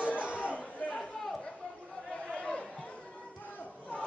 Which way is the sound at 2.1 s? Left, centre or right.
Centre.